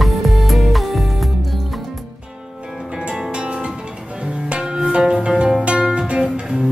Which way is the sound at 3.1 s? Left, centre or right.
Right.